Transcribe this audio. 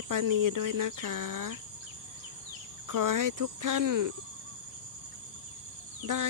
ปานีด้วยนะคะ ขอให้ทุกท่าน ได้